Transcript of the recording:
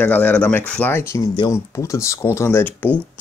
A galera da McFly, que me deu um puta desconto no Deadpool.